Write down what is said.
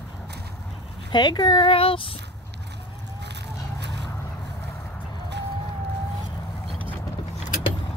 Hey, girls.